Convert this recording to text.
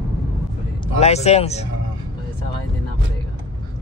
Licence. हाँ। पैसा भाई देना पड़ेगा।